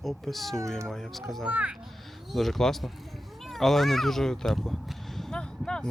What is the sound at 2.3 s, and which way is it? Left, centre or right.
Speech, centre.